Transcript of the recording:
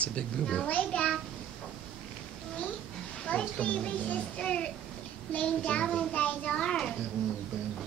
It's a big boo-boo. Now way back. Me, my baby sister laying down on Daddy's arm. Yeah, one of those bands.